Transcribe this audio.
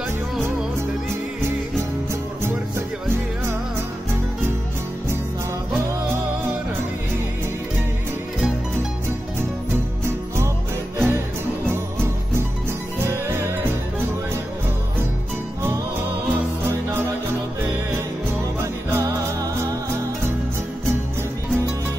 Yo te di, que por fuerza llevaría sabor a mí. No pretendo ser tu dueño, no soy nada, yo no tengo vanidad.